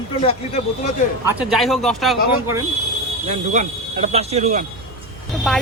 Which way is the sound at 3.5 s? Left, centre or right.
Right.